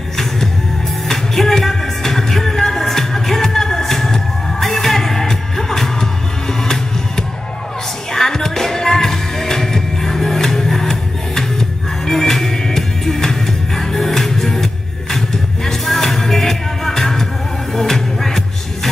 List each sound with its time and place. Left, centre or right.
1.0 s music: centre
8.1 s music: centre